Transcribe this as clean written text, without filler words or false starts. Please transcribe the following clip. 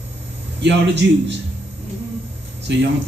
Y'all the Jews. So y'all.